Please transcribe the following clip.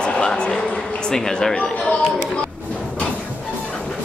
It's a classic. This thing has everything.